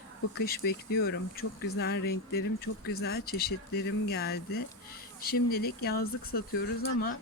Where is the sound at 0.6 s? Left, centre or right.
Left.